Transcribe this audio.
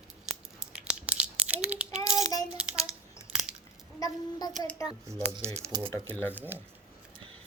লাগবে? পুরোটা কি লাগবে?